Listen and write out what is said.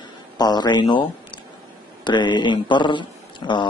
Palreino, Dre Imper,